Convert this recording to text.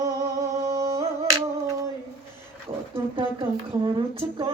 কত টাকা খরচ।